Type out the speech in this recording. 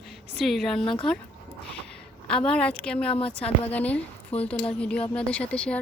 শ্রীর রান্নাঘর। আবার আজকে আমি আমার ছাদ বাগানের ফুল তোলার ভিডিও আপনাদের সাথে শেয়ার।